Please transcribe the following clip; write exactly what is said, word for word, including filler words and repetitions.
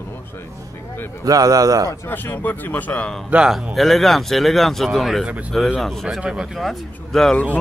Nu? Așa e, un pic, trebuie. Da, da, da. Da, și împărțim așa. Da, eleganță, eleganță, domnule, eleganță. Să mai continuați? Da, nu.